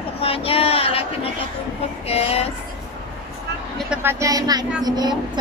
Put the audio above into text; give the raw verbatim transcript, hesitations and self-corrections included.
Semuanya lagi noto tumpeng, guys. Ini tempatnya enak di sini.